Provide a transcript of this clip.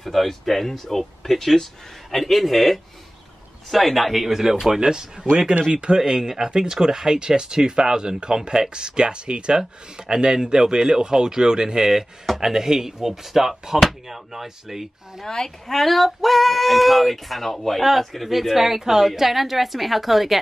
For those dens or pitches. And in here, saying that heater was a little pointless, we're going to be putting, I think it's called a HS2000 Compex gas heater, and then there'll be a little hole drilled in here and the heat will start pumping out nicely. And I cannot wait! And Carly cannot wait. Oh, That's going to be it's very cold. Don't underestimate how cold it gets.